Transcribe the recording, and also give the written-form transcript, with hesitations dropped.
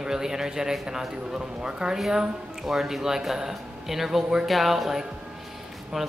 Really energetic, then I'll do a little more cardio or do like a interval workout, like one of